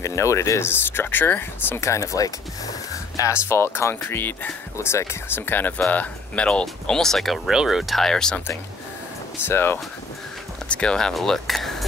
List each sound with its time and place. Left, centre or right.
0.0 s speech: left
3.2 s speech: left
4.7 s speech: left; by 8.4 s centre
9.5 s speech: left
10.7 s speech: centre